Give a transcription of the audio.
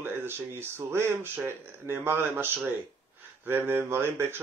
לאיזה שהם ייסורים שנאמר להם אשרי, והם נאמרים בהקשר.